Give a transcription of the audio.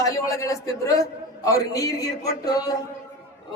ಅಲ್ಲಿ ಒಳಗೆ ಇಳಿಸ್ತಿದ್ರು. ಅವ್ರಿಗೆ ನೀರ್ ಗೀರ್ ಕೊಟ್ಟು.